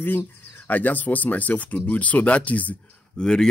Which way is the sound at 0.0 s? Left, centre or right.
Left.